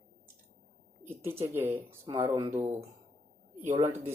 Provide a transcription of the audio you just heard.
ಇತ್ತೀಚೆಗೆ ಸುಮಾರು ಒಂದು 7-8 ದಿವಸ.